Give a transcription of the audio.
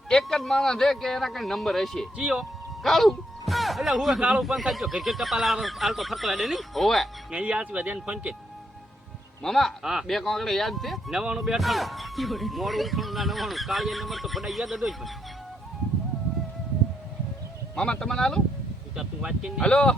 એક જ માણસ છે કે એના કઈ નંબર હશે. ચિયો? કાળું. એટલે હું કાળું પણ થઈ ગયો, ઘર ઘર ટપાલ આલતો ફરતો હેડે નહીં. હોવે. ને ઈ આચી વાત, એને ફોન કે. મામા. હા. બે કોંકડે યાદ છે? 99 2 98, મોડું ઉઠણું ના 99. કાળિયા નંબર તો પડાઈ યાદ હતો જ મને. મામા, તમને આલું? તું તાર તું વાત કરી. હલો.